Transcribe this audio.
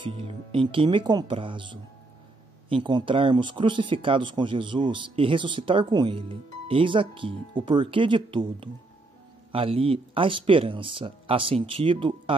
Filho, em quem me comprazo. Encontrarmos crucificados com Jesus e ressuscitar com Ele. Eis aqui o porquê de tudo. Ali há esperança, há sentido, há